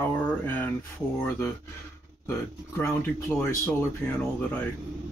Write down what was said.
And for the GroundDeploy solar panel that I